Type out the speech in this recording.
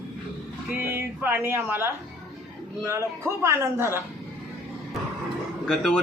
की पाणी आम्हाला मिळालं, खूप आनंद झाला. गतवर्षी.